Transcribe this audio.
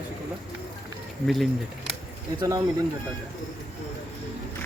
शिकवलं? मिलिंद. याचं नाव मिलिंद जटाचे आहे.